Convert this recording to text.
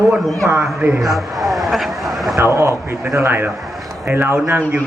ว่าหนูมานี่ ครับ เสาออกผิดไม่เท่าไหร่หรอกไอเรานั่งอยู่